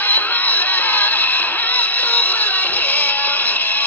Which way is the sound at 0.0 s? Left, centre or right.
Left.